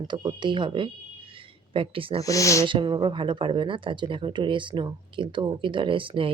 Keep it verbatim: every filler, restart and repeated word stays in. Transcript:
তো করতেই হবে, প্র্যাকটিস না করলে ম্যামের সামনে বাবা ভালো পারবে না, তার জন্য এখন একটু রেস্ট নাও। কিন্তু ও কিন্তু আর রেস্ট নেয়।